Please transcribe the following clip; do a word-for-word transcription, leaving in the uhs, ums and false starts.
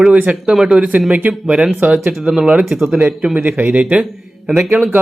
ഒരു ശക്തമായിട്ട് ഒരു സിനിമയ്ക്കും വരാൻ സാധിച്ചിട്ടില്ലെന്നുള്ളതാണ് ചിത്രത്തിന്റെ ഏറ്റവും വലിയ ഹൈലൈറ്റ്. എന്തൊക്കെയാണ്.